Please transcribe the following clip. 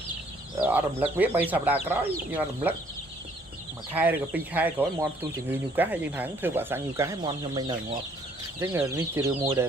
អត់រំលឹកវា3សប្តាហ៍ក្រោយយើងអត់រំលឹកមួយខែឬក៏2ខែក្រោយមាន់ផ្ទុះជំងឺញូកាសហើយយើងថាធ្វើវ៉ាក់សាំងញូកាសហើយមាន់ខ្ញុំមិននៅងាប់អញ្ចឹងនេះជារឿងមួយដែល។